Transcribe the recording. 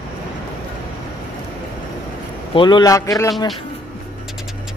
Polo locker lang na.